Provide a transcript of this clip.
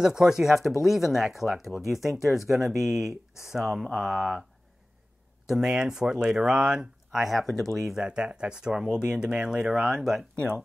Of course, you have to believe in that collectible. Do you think there's going to be some demand for it later on? I happen to believe that Storm will be in demand later on, but, you know,